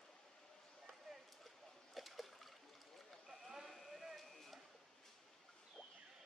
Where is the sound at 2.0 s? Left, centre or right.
Centre.